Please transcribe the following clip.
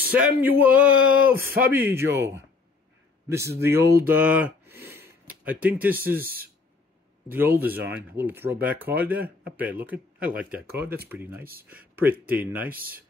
Samuel Fabijo. This is the old, I think this is the old design. A little throwback card there. Not bad looking. I like that card. That's pretty nice. Pretty nice.